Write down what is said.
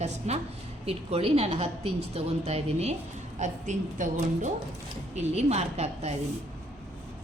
ಅಷ್ಟನ್ನ ಇಟ್ಕೊಳ್ಳಿ. ನಾನು 10 ಇಂಚ್ ತೊಗೊತಾ ಇದ್ದೀನಿ. 10 ಇಂಚ್ ತಗೊಂಡು ಇಲ್ಲಿ ಮಾರ್ಕ್ ಹಾಕ್ತಾ ಇದ್ದೀನಿ.